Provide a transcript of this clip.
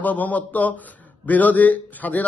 সার্বভৌমত্ব বিরোধী স্বাধীন।